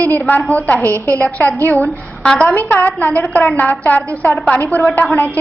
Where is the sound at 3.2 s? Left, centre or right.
Left.